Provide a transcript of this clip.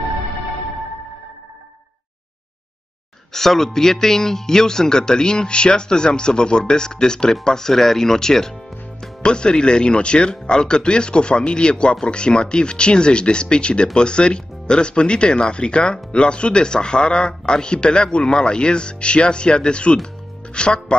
Salut prieteni, eu sunt Cătălin și astăzi am să vă vorbesc despre pasărea rinocer. Păsările rinocer alcătuiesc o familie cu aproximativ 50 de specii de păsări, răspândite în Africa, la sud de Sahara, arhipelagul malaiez și Asia de Sud. Fac